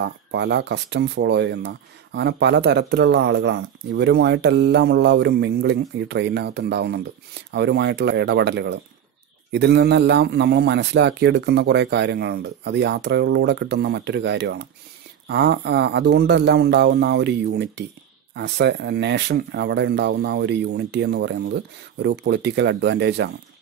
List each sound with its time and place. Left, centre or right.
0.0 s speech: right